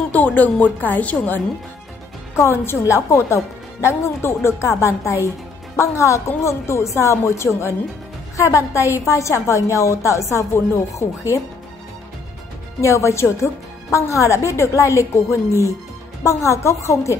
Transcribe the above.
Tụ được một cái trường ấn, còn trưởng lão cổ tộc đã ngưng tụ được cả bàn tay. Băng Hà cũng ngưng tụ ra một trường ấn, hai bàn tay va chạm vào nhau tạo ra vụ nổ khủng khiếp. Nhờ vào chiêu thức, Băng Hà đã biết được lai lịch của Huân Nhi. Băng Hà Cốc không thể.